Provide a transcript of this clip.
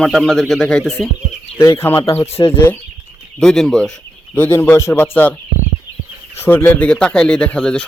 খামারটা আপনাদেরকে দেখাইতেছি। তো এই খামারটা হচ্ছে যে 2 দিন বয়স, 2 দিন বয়সের বাচ্চার শরীরের দিকে তাকাইলেই দেখা যায় যে।